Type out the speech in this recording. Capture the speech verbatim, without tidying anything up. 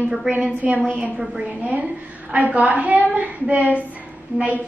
For Brandon's family and for Brandon. I got him this Nike.